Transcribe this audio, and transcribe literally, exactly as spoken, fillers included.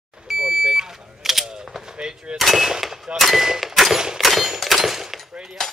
Before uh, Patriots, Kentucky. Brady.